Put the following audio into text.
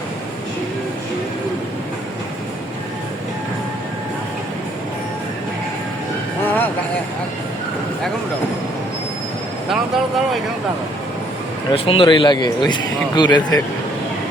হ্যাঁ, এখন দাঁড়াও দাঁড়াও দাঁড়াও দাঁড়াও, এখানে দাঁড়াও। এটা সুন্দরই লাগে ওই ঘুরেছে।